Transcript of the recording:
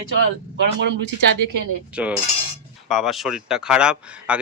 চল গরম গরম লুচি চা দিয়ে খেয়ে নে। চল। বাবার শরীরটা খারাপ, আগে।